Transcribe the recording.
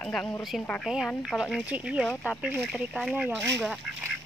Nggak ngurusin pakaian. Kalau nyuci iya, tapi nyetrikanya yang enggak.